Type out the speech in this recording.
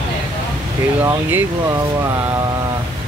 Chị Ron với.